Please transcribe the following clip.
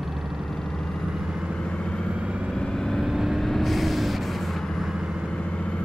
(no speech)